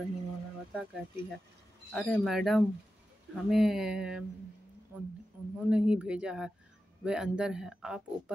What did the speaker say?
रही हूँ। नर्वता कहती है, अरे मैडम, हमें उन्होंने ही भेजा है, वे अंदर हैं, आप ऊपर।